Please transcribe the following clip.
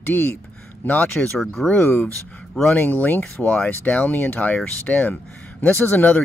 Deep notches or grooves running lengthwise down the entire stem. And this is another